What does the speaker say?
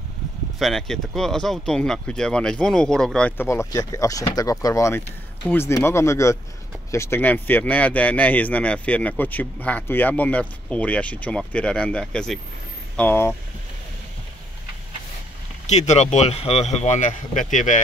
Fenekét az autónknak, ugye van egy vonóhorog rajta, valaki esetleg akar valamit húzni maga mögött, hogy esetleg nem férne el, de nehéz nem elférni a kocsi hátuljában, mert óriási csomagtérrel rendelkezik. A két darabból van betéve.